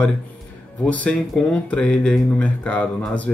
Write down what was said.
Você encontra ele aí no mercado nas